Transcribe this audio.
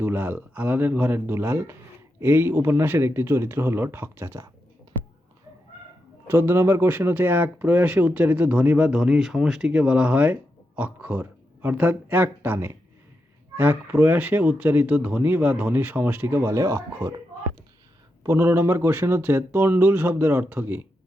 দুলাল। আলালের ঘরের দুলাল এই উপন্যাসের একটি চরিত্র হলো ঠকচাচা। 14 নম্বর কোশ্চেন হচ্ছে এক প্রয়াসে উচ্চারিত ধ্বনি বা ধ্বনি সমষ্টিকে বলা হয় অক্ষর। অর্থাৎ এক টানে এক প্রয়াসে উচ্চারিত ধ্বনি বা ধ্বনির সমষ্টিকে বলে অক্ষর। 15 নম্বর কোশ্চেন হচ্ছে তন্ডুল শব্দের অর্থ কী?